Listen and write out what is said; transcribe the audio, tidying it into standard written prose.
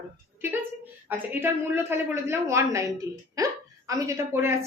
ঠিক আছে? আচ্ছা, এটার মূল্য তাহলে বলে দিলাম 190। হ্যাঁ, আমি যেটা পরে আছি।